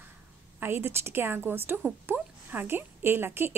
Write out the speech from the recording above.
5 ಚಿಟಿಕೆ ಆಗುವಷ್ಟು ಉಪ್ಪು, ಹಾಗೆ ಏಲಕ್ಕಿ.